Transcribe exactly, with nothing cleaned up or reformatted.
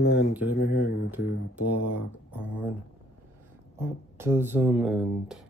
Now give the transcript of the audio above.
And Gamer here, I'm going to do a blog on autism and